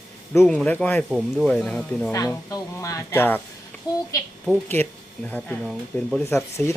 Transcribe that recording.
ลุงและก็ให้ผมด้วยนะครับ พี่น้องเนาะ สั่งตรงมาจาก จาก ภูเก็ต ภูเก็ตนะครับ พี่น้องเป็นบริษัทสี